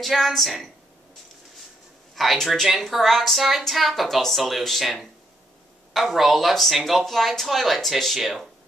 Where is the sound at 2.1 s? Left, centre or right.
Centre.